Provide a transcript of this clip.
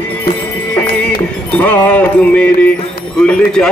भाग मेरे खुल जा।